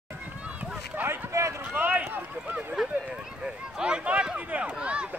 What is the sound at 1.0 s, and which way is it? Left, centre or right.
Speech, right.